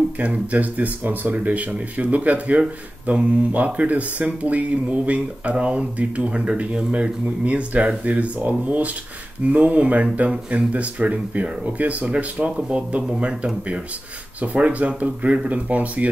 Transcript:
Can judge this consolidation. If you look at here, the market is simply moving around the 200 EMA. It means that there is almost no momentum in this trading pair. Okay, so let's talk about the momentum pairs. So for example, Great Britain pound.